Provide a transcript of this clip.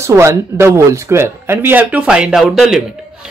1 the whole square, and we have to find out the limit.